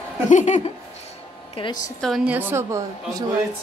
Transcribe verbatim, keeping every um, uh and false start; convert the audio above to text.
Короче, что-то он не особо желает.